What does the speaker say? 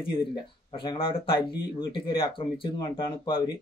ചെയ്തിട്ടില്ല. പക്ഷെ ഞങ്ങൾ അവരെ തല്ലി വീട്ടിൽ കയറി ആക്രമിച്ചു എന്ന് പറഞ്ഞിട്ടാണ് ഇപ്പോൾ അവർ.